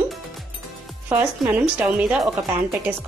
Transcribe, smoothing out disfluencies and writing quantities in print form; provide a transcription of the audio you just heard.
First మనం stove మీద ఒక ప్యాన్ పెట్టేసుకోవాలి.